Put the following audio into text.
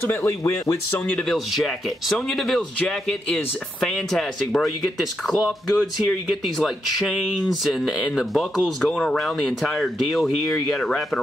Ultimately went with Sonya Deville's jacket. Sonya Deville's jacket is fantastic, bro. You get this cloth goods here. You get these like chains and the buckles going around the entire deal here. You got it wrapping